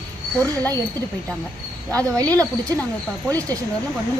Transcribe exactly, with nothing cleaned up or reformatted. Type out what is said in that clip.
பொருளெல்லாம் எடுத்துகிட்டு போயிட்டாங்க. அதை வெளியில் பிடிச்சி நாங்கள் இப்போ போலீஸ் ஸ்டேஷன் வரலும் கொண்டு வந்து.